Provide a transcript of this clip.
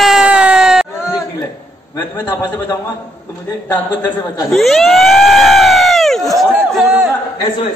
मैं तुम्हें थापा से बचाऊंगा, तुम मुझे डाक पत्थर से बचाना। और SOS।